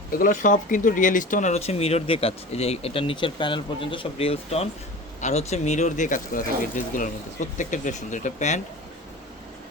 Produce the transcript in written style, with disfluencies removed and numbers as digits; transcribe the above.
এগুলো সব কিন্তু রিয়েল স্টোন আর হচ্ছে মিরর দিয়ে কাজ। এই যে এটা নিচের প্যানেল পর্যন্ত সব রিয়েল স্টোন আর হচ্ছে মিরর দিয়ে কাজ করা থাকবে এই ড্রেসগুলোর মধ্যে। প্রত্যেকটা ড্রেস সুন্দর। এটা প্যান্ট।